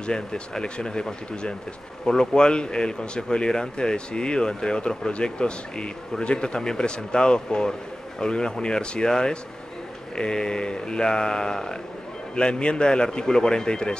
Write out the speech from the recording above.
A elecciones de constituyentes. Por lo cual el Concejo Deliberante ha decidido, entre otros proyectos y proyectos también presentados por algunas universidades, la enmienda del artículo 43.